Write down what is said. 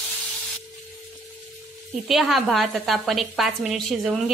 इथे हा भात आता आपण एक 5 मिनिट शिजवून.